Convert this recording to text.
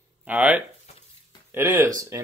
All right, it is.